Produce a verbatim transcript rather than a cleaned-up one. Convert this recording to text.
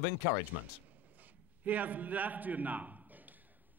Encouragement. He has left you now.